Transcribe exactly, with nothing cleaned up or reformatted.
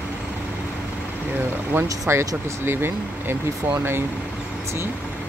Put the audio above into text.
Yeah, one fire truck is leaving, M P four nine T.